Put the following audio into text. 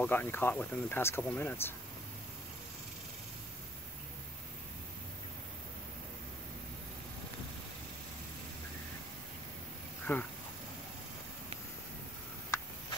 Gotten caught within the past couple minutes. Huh.